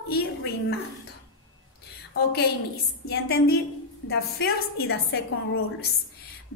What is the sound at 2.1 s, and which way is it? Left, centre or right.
A woman's voice, left.